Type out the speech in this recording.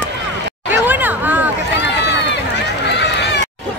¡Qué buena! Ah, qué pena, qué pena, qué pena.